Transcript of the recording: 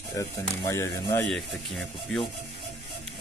Это не моя вина, я их такими купил.